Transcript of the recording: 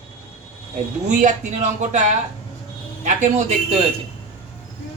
এই 2 আর 3-এর অঙ্কটা একের মধ্যে দেখতে হয়েছে।